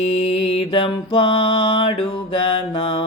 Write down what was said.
ഗീതം പാടുക.